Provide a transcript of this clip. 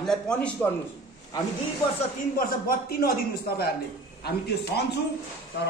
हामीलाई पनिस गर्नुहोस्। हामी 2 वर्ष 3 वर्ष बत्ती नदिनुहोस् तपाईँहरूले, हामी त्यो सहन्छौँ। तर।